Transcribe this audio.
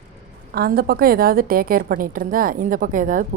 அந்த பக்கம் ஏதாவது டேக் கேர் பண்ணிகிட்டு இருந்தால் இந்த பக்கம் ஏதாவது.